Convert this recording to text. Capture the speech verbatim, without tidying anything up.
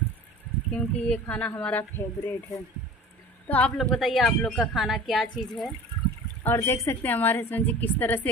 क्योंकि ये खाना हमारा फेवरेट है। तो आप लोग बताइए आप लोग का खाना क्या चीज़ है। और देख सकते हैं हमारे हस्बैंड जी किस तरह से।